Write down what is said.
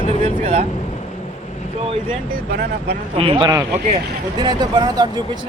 అందరికి తెలుసు కదా. సో ఇదేంటి, banana? Banana. Banana. Okay, పొద్దునైతే banana తోట చూపించిన.